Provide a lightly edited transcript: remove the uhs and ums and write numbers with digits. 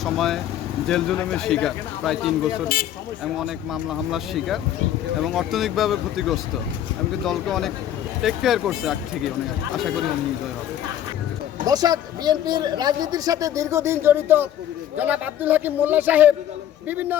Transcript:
সময় জেল জুলুমের শিকার প্রায় 3 বছর এবং অনেক মামলা হামলার শিকার এবং অর্থনৈতিকভাবে ক্ষতিগ্রস্ত, এমনকি দলকে অনেক টেক কেয়ার করছে আগ থেকে অনেক। আশা করি উনি জয় হবে। দর্শক, বিএনপির রাজনীতির সাথে দীর্ঘদিন জড়িত জনাব আব্দুল হাকিম মোল্লা সাহেব বিভিন্ন।